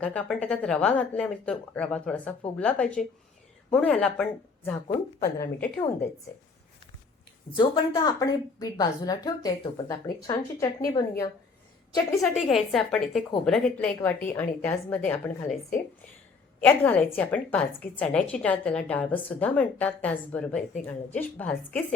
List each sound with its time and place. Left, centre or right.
0.0 s a woman's voice: centre
7.5 s a woman's voice: centre
12.5 s a woman's voice: centre
16.6 s a woman's voice: centre